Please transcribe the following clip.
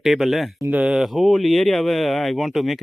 Table. இந்த whole ஏரியாவை I want to make.